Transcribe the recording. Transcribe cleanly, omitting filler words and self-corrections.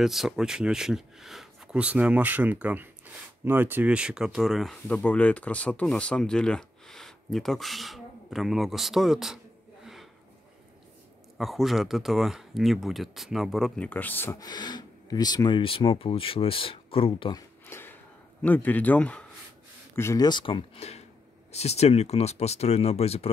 Очень-очень вкусная машинка. Ну а те вещи, которые добавляют красоту, на самом деле не так уж прям много стоят. А хуже от этого не будет. Наоборот, мне кажется, весьма и весьма получилось круто. Ну и перейдем к железкам. Системник у нас построен на базе.